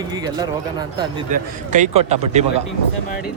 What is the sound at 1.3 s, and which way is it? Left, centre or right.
A man's voice, right.